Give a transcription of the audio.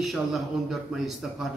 İnşallah 14 Mayıs'ta.